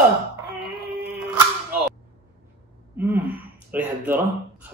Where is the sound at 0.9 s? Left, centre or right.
Centre.